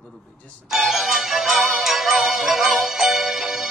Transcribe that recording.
Little bit, just a little bit.